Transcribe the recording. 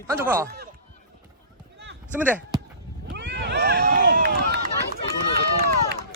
한쪽 봐. 쓰면 돼.